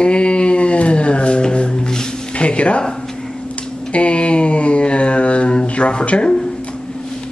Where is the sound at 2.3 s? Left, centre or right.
Left.